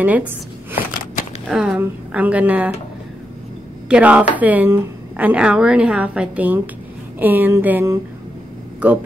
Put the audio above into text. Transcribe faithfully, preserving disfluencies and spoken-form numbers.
Minutes. Um, I'm gonna get off in an hour and a half, I think, and then go.